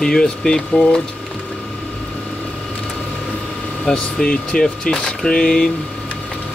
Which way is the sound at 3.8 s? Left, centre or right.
Centre.